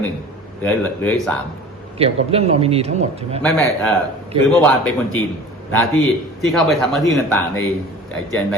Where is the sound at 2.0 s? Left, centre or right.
Centre.